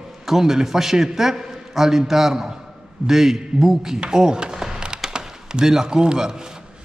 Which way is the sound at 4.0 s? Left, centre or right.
Centre.